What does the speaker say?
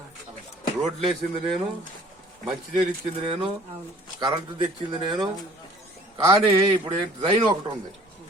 రోడ్లు వేసింది నేను, మంచినీళ్ళు ఇచ్చింది నేను, కరెంటు తెచ్చింది నేను. కానీ ఇప్పుడు డ్రైన్ ఒకటి ఉంది.